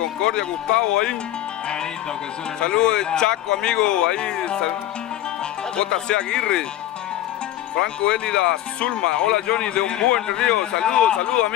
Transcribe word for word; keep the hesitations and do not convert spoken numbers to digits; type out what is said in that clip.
Concordia, Gustavo ahí. Saludos de Chaco, amigo, ahí J C Aguirre. Franco Elida Zulma, hola Johnny de Ombú, Entre Ríos, saludos, saludos amigo.